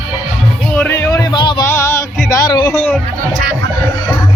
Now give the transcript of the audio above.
ওরে ওরে বাবা, কি দারুণ।